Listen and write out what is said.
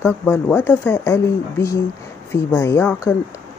المستقبل وتفاءلي به فيما يعقل.